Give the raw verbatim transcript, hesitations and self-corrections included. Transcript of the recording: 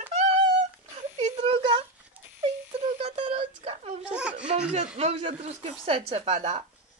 I druga, i druga ta rączka. Mamusia, mamusia, mamusia troszkę przetrze pana.